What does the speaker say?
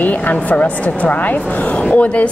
And for us to thrive, or there's